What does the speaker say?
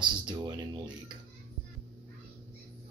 Is doing in the league.